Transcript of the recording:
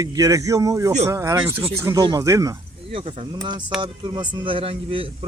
Gerekiyor mu yoksa herhangi bir Yok, hiçbir sıkıntı olmaz değil mi? Yok efendim. Bunların sabit durmasında herhangi bir